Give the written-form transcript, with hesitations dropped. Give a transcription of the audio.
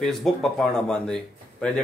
فیسبوک په پاڼه باندې. په.